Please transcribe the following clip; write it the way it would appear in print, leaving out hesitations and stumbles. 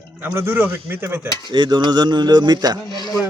আমরা দূর রফিক মিতে মিতে। এই দুজন হলো মিতা।